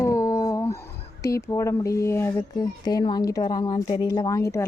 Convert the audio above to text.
Tea போட முடியாதுக்கு தேன் வாங்கிட்டு வராங்களான்னு தெரியல. வாங்கிட்டு வர.